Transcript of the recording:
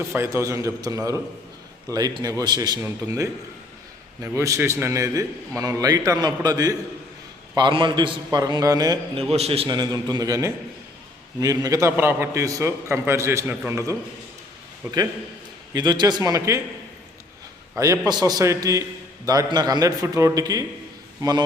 5,000 చెప్తున్నారు. Light negotiation ఉంటుంది. Negotiation అనేది మనం లైట్ అన్నప్పుడు అది ఫార్మాలిటీస్ పరంగానే నెగోషియేషన్ అనేది ఉంటుంది, కానీ మీరు మిగతా ప్రాపర్టీస్ కంపేర్ చేసినట్టు ఉండదు. ఓకే, ఇది వచ్చేసి మనకి అయ్యప్ప సొసైటీ దాటినాక 100 ఫీట్ రోడ్డుకి మనం.